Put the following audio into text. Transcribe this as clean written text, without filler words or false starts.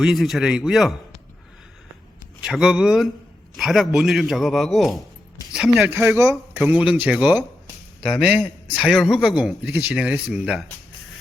9인승 차량이고요. 작업은 바닥 모노륨 작업하고 3열 탈거, 경고등 제거, 그 다음에 4열 홀가공 이렇게 진행을 했습니다.